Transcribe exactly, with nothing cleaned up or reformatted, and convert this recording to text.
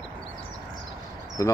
They're not.